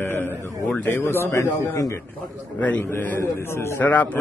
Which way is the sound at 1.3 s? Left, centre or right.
Left.